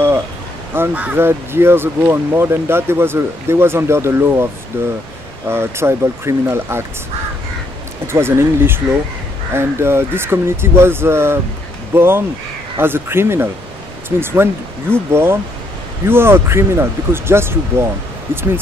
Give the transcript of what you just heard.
100 years ago and more than that, they was under the law of the Tribal Criminal Act. It was an English law, and this community was born as a criminal. It means when you born, you are a criminal because just you born. It means